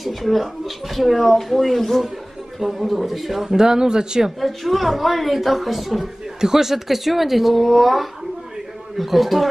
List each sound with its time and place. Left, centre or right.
0.0 s a woman's voice: centre
3.5 s speech: centre
4.4 s a woman's voice: centre